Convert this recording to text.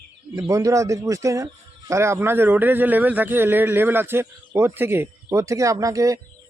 বন্ধুরা, বুঝতে না, তাহলে আপনার যে রোডের যে লেভেল থাকে, লেভেল আছে, ওর থেকে আপনাকে।